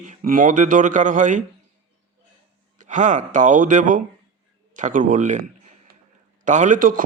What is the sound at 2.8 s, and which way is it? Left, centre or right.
A man's voice, right.